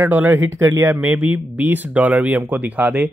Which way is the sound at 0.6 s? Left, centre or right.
Right.